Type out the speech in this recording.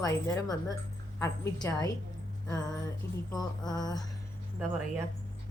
വൈകുന്നേരം വന്ന് അഡ്മിറ്റായി. ഇനിയിപ്പോൾ എന്താ പറയുക.